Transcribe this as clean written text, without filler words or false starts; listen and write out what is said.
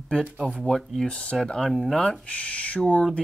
Bit of what you said. I'm not sure the